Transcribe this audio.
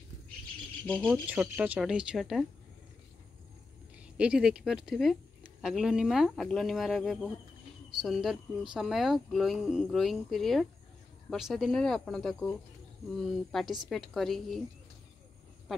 ବହୁତ ଛୋଟ ଚଢ଼େଇ ଛୁଆଟା। ଏଇଠି ଦେଖିପାରୁଥିବେ ଆଗ୍ଲୋନିମା। ଆଗ୍ଲୋନିମାର ଏବେ ବହୁତ ସୁନ୍ଦର ସମୟ, ଗ୍ରୋଇଂ ପିରିୟଡ଼। ବର୍ଷା ଦିନରେ ଆପଣ ତାକୁ ପାର୍ଟିସିପେଟ୍ କରିକି।